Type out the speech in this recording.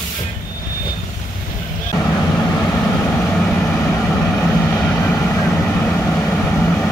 (no speech)